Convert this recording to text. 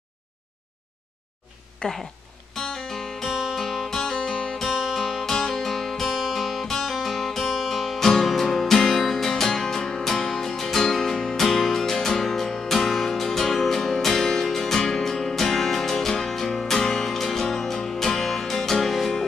Go ahead.